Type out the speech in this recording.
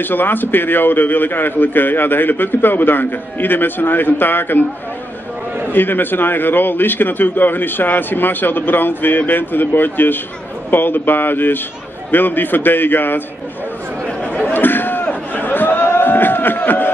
Deze laatste periode wil ik eigenlijk de hele Putkapel bedanken. Ieder met zijn eigen taken, ieder met zijn eigen rol. Lieske natuurlijk de organisatie, Marcel de brandweer, Bente de bordjes, Paul de basis, Willem die voor D gaat.